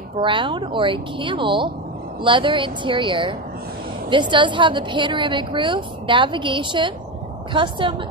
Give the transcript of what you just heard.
Brown or a camel leather interior. This does have the panoramic roof, navigation, custom